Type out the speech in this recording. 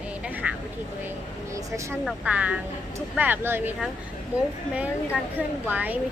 เองได้หาวิธีตัวเองมี session ต่างๆ ทุกแบบเลยมีทั้ง movement การเคลื่อนไหวมี